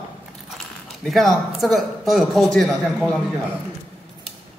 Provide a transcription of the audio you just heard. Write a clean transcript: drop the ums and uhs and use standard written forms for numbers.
你看啊，这个都有扣件了，这样扣上去就好了。